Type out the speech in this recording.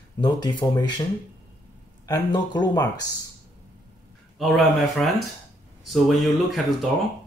No deformation and no glue marks. Alright, my friend, so when you look at the doll,